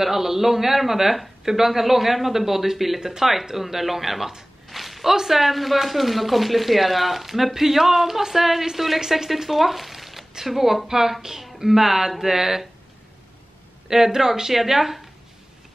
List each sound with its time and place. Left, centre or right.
0.0 s speech: centre
4.6 s a sound: centre
5.1 s speech: centre
5.4 s speech: centre
13.8 s speech: centre